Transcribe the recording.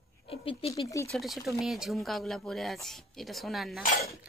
এই পিত্তি পিত্তি ছোট ছোট মেয়ে ঝুমকাগুলা পরে আছি, এটা সোনার না।